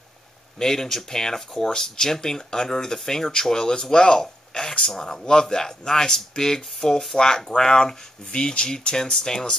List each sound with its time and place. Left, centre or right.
0.6 s speech: centre